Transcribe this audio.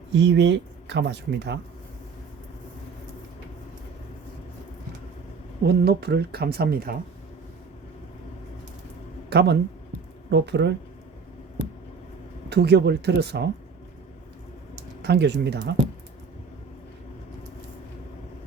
2회 감아줍니다. 원 로프를 감쌉니다. 감은 로프를 두 겹을 들어서 당겨줍니다.